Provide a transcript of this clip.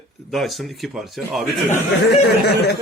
Dyson iki parça. Abi Türk.